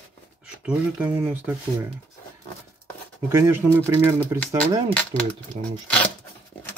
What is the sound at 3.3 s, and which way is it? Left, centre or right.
Speech, centre.